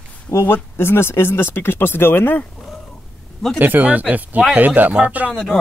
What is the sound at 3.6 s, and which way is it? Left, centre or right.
Speech, right.